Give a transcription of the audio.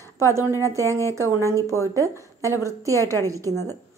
അപ്പോൾ അതുകൊണ്ട് തന്നെ തേങ്ങയൊക്കെ ഉണങ്ങിപ്പോയിട്ട് നല്ല വൃത്തിയായിട്ടാണ് ഇരിക്കുന്നത്.